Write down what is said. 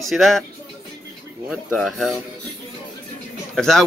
See that? What the hell? If that